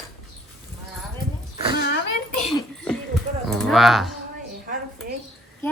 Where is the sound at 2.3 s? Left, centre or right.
Centre.